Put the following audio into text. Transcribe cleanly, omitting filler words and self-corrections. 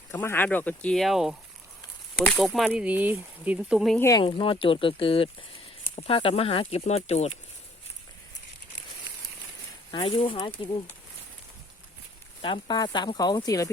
ก็มาหาดอกกระเจียว ฝนตกมาดีๆดินตุ่มแห้งๆนอโจดก็เกิด ก็พากันมาหาเก็บนอโจด หาอยู่หากิน ตามป่าตามเขาของสี่ละ